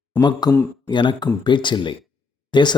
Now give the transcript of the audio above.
உமக்கும் எனக்கும் பேச்சில்லை. தேச.